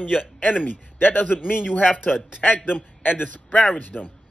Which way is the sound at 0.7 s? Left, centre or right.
Left.